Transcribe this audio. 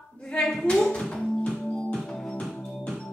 Buvez un coup.